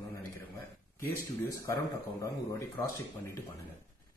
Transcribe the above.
நினைக்கிறவங்க K studios current அக்கௌண்டான்னு ஒரு வாட்டி கிராஸ் செக் பண்ணிட்டு பண்ணுங்க.